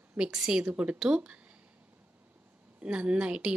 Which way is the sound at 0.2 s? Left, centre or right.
Right.